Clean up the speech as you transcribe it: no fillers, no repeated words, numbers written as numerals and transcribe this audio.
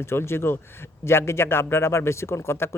চলছে গো। যাকে যাকে আপনার আবার বেশিক্ষণ কথা।